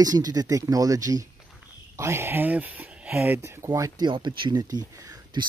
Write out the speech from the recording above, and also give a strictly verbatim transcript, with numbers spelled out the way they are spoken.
Into the technology, I have had quite the opportunity to